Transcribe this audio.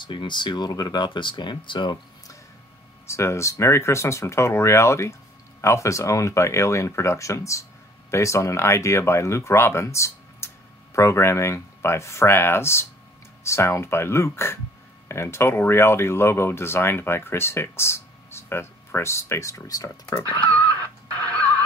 So you can see a little bit about this game. So it says, Merry Christmas from Total Reality. Alpha is owned by Alien Productions, based on an idea by Luke Robbins, programming by Fraz, sound by Luke, and Total Reality logo designed by Chris Hicks. Press space to restart the program.